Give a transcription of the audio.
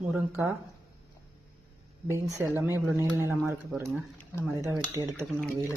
முருங்கைக்காய், பீன்ஸ் எல்லாமே இவ்வளோ நீள நீளமாக இருக்குது பாருங்கள். இந்த மாதிரி தான் வெட்டி எடுத்துக்கணும் அவியலுக்கு.